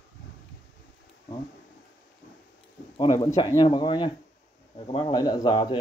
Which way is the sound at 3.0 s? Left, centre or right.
Centre.